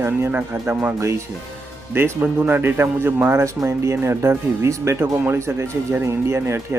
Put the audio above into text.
અન્યના ખાતામાં ગઈ છે. દેશબંધુના ડેટા મુજબ મહારાષ્ટ્રમાં એનડીએને 18થી 20 બેઠકો મળી શકે છે, જ્યારે ઇન્ડિયાને 28.